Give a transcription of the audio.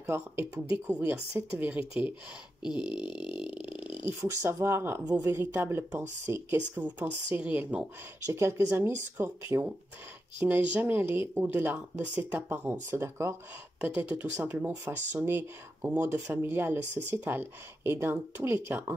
D'accord? Et pour découvrir cette vérité, il faut savoir vos véritables pensées. Qu'est-ce que vous pensez réellement? J'ai quelques amis scorpions qui n'ont jamais allé au-delà de cette apparence, d'accord? Peut-être tout simplement façonné au mode familial, sociétal. Et dans tous les cas,